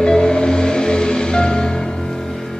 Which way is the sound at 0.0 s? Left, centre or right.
Left.